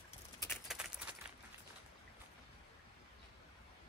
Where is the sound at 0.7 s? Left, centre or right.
Centre.